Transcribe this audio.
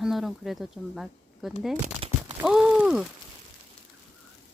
하늘은 그래도 좀 맑은데, 오!